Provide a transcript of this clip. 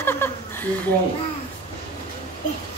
주인공.